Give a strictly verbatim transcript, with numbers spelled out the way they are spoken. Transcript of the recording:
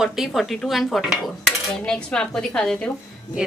Forty, forty two and forty four. Next मैं आपको दिखा देती हूँ। ये।